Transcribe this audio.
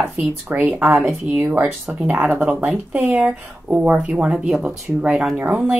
Feeds great if you are just looking to add a little length there, or if you want to be able to write on your own.